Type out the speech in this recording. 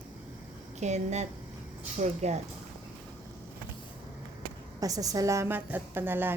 Cannot forget. Pasasalamat at panalangin.